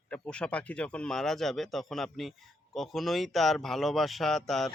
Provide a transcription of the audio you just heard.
একটা পোষা পাখি যখন মারা যাবে তখন আপনি কখনোই তার ভালোবাসা, তার।